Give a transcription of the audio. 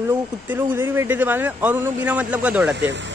लोग कुत्ते लोग उधर ही बैठे थे बाद में, और उन लोग बिना मतलब का दौड़ाते हैं।